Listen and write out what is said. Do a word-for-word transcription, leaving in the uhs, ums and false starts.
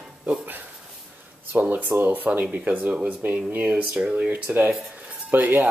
Oh, this one looks a little funny because it was being used earlier today. But yeah.